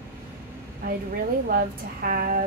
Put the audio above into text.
I'd really love to have